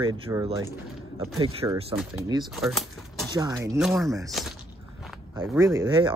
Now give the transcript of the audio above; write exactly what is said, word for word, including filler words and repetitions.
Bridge or like a picture or something. These are ginormous. Like really, they